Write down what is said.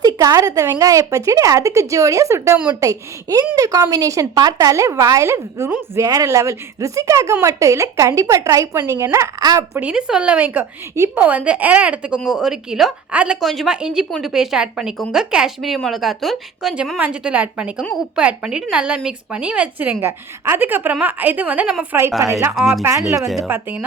காரத்தை வெங்காய பச்சடி, அதுக்கு ஜோடியாக சுட்ட முட்டை. இந்த காம்பினேஷன் பார்த்தாலே வாயில் வெறும் வேறு லெவல். ருசிக்காக மட்டும் இல்லை, கண்டிப்பாக ட்ரை பண்ணீங்கன்னா அப்படின்னு சொல்ல வைக்கும். இப்போ வந்து எறா எடுத்துக்கோங்க 1 கிலோ. அதில் கொஞ்சமாக இஞ்சி பூண்டு பேஸ்ட் ஆட் பண்ணிக்கோங்க. காஷ்மீரி மிளகாத்தூள், கொஞ்சமாக மஞ்சத்தூள் ஆட் பண்ணிக்கோங்க. உப்பு ஆட் பண்ணிவிட்டு நல்லா மிக்ஸ் பண்ணி வச்சுருங்க. அதுக்கப்புறமா இது வந்து நம்ம ஃப்ரை பண்ணிடலாம். பேனில் வந்து பார்த்தீங்கன்னா.